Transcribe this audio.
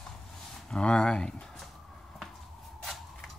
All right.